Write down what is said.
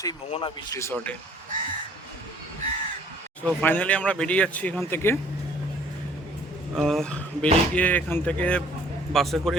সেই মোহনা বিচ রিসর্টে। তো ফাইনালি আমরা বেরিয়ে যাচ্ছি এখান থেকে। বেরিয়ে গিয়ে এখান থেকে বাসে করে।